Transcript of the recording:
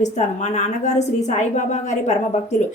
ఇస్తాను. మా నాన్నగారు శ్రీ సాయిబాబా గారి పరమ భక్తులు.